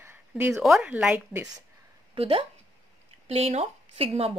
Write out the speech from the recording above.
These are like this to the plane of sigma bond.